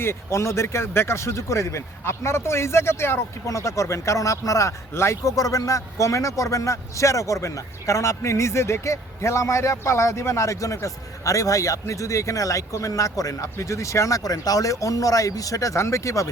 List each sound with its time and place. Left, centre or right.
0.0 s a man's voice: left